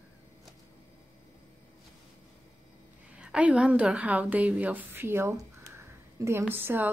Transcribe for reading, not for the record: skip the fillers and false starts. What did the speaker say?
I wonder how they will feel themselves.